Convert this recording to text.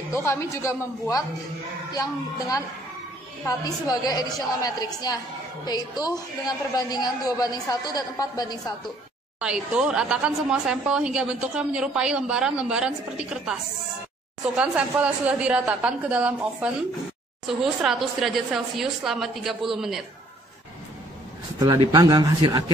Itu kami juga membuat yang dengan pati sebagai additional matrixnya, yaitu dengan perbandingan 2:1 dan 4:1. Setelah itu, ratakan semua sampel hingga bentuknya menyerupai lembaran-lembaran seperti kertas. Masukkan sampel yang sudah diratakan ke dalam oven suhu 100 derajat Celcius selama 30 menit. Setelah dipanggang, hasil akhir.